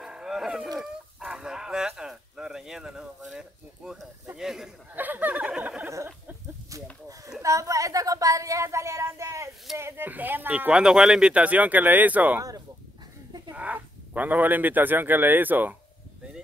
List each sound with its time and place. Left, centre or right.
0.0 s a sound: centre
0.7 s a man's voice: centre
4.9 s speech: right
5.3 s a sound: centre
6.7 s a woman's voice: right
10.0 s speech: right
10.7 s speech: centre
12.4 s speech: right
13.6 s speech: right